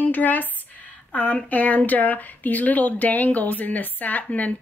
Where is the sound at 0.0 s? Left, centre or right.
Left.